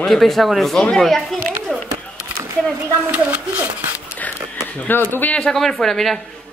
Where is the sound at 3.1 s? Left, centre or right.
Right.